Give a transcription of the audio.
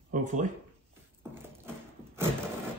Hopefully.